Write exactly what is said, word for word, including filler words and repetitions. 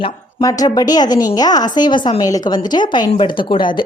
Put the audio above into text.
மற்றபடி அதை நீங்கள் அசைவ சமையலுக்கு வந்துட்டு பயன்படுத்தக்கூடாது.